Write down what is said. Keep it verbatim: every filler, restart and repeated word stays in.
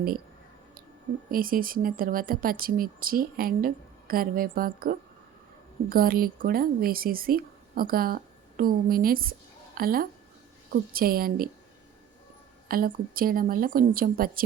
వేసేసిన తర్వాత పచ్చిమిర్చి అండ్ కరివేపాకు, గార్లిక్ కూడా వేసేసి ఒక టూ మినిట్స్ అలా కుక్ చేయండి. అలా కుక్ చేయడం వల్ల కొంచెం పచ్చి.